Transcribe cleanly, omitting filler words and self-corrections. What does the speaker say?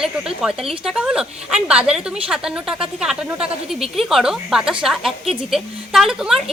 Total 45 টাকা হলো। And বাজারে তুমি 57 টাকা থেকে 58 টাকা যদি বিক্রি করো বাতাসা 1 কেজিতে, তাহলে তোমার।